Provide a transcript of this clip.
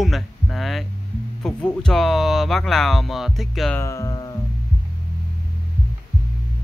Này, đấy, phục vụ cho bác nào mà thích.